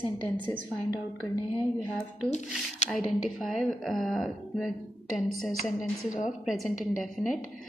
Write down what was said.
Sentences find out करने हैं। You have to identify sentences of present indefinite.